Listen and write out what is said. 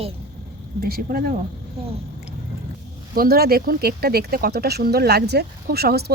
বেশি করে দেবো। বন্ধুরা দেখুন কেকটা দেখতে কতটা সুন্দর লাগছে। খুব সহজ।